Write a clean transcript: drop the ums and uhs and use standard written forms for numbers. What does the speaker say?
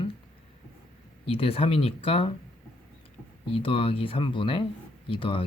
2대 3이니까 2 더하기 3분의 2 더하기.